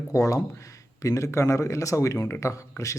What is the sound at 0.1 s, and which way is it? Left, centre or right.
Speech, left.